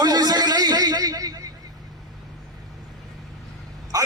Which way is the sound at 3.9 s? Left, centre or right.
Right.